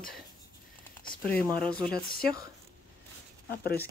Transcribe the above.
Спрей Морозуль от всех. Опрыскиваем.